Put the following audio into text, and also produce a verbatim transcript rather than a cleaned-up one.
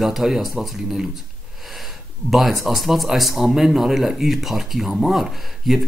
դադարի Աստված լինելուց։ Բայց Աստված այս ամենն արել է իր փառքի համար եւ։